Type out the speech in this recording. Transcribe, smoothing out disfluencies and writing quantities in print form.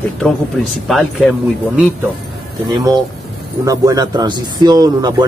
El tronco principal, que es muy bonito. Tenemos una buena transición, una buena